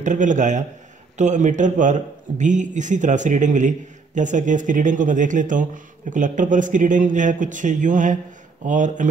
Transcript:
पे लगाया तो एमीटर पर भी इसी तरह से रीडिंग मिली। जैसा कि इसकी रीडिंग को मैं देख लेता हूँ, तो कलेक्टर पर इसकी रीडिंग जो है कुछ यूँ है और।